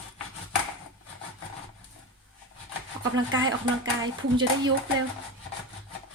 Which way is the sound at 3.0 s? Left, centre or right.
Right.